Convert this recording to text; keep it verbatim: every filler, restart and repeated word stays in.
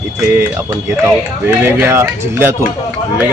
इथे आपण घेत आहोत. वेगवेगळ्या जिल्ह्यातून वेगवेगळ्या.